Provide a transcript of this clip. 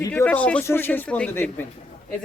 ভিডিওটা অবশ্যই শেষ পর্যন্ত দেখবেন।